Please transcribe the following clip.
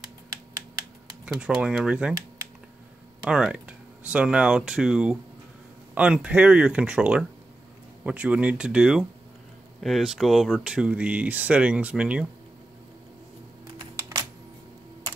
Controlling everything. Alright, so now to unpair your controller, what you will need to do is go over to the settings menu.